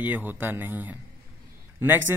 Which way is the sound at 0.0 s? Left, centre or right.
Right.